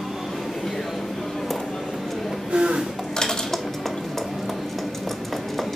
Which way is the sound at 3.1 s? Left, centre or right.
Centre.